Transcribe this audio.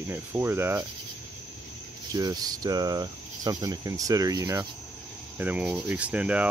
It for that, just something to consider, you know. And then we'll extend out.